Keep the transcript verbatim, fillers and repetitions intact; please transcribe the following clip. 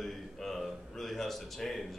Uh, really has to change.